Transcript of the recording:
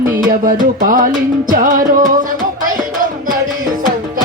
ఎవరు పాలించారో?